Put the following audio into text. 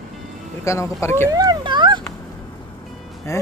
ഒരു കാ നമുക്ക് പറിക്കാം.